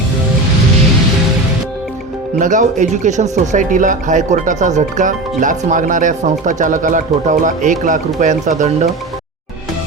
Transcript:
नगाव एज्युकेशन सोसायटीला हायकोर्टाचा झटका. लाच मागणाऱ्या संस्थाचालकाला ठोठावला 1 लाख रुपयांचा दंड.